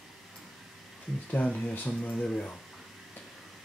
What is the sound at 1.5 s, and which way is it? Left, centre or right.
Speech, centre.